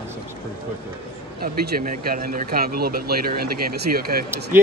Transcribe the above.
Pretty quickly. BJ Mack got in there kind of a little bit later in the game. Is he okay?